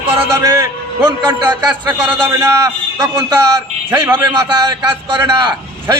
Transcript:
করা যাবে, কোন কাজটা করা যাবে না, তখন তার সেইভাবে মাথায় কাজ করে না। সেই।